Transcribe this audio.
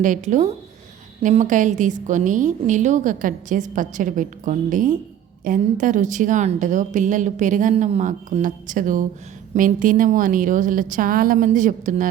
ఉండేట్లు నిమ్మకాయలు తీసుకొని నిలువుగా కట్ చేసి పచ్చడి పెట్టుకోండి. ఎంత రుచిగా ఉంటుందో. పిల్లలు పెరుగన్నం మాకు నచ్చదు, మేము తినము అని ఈ రోజుల్లో చాలామంది చెప్తున్నారు.